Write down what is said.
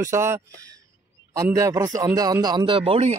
அந்த அந்த அந்த அந்த பவுலிங்.